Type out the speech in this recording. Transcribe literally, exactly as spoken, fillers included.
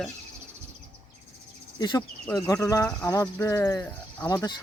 এসব ঘটনা আমাদের আমাদের।